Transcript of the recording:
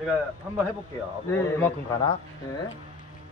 제가 한번 해볼게요. 네. 얼만큼 가나? 네.